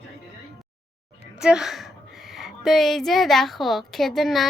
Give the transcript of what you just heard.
তো এই যে দেখো, খেতে না।